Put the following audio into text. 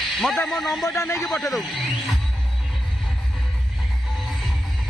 ମତେ ମୋ ନମ୍ବରଟା ନେଇକି ପଠେଇଦେବୁ।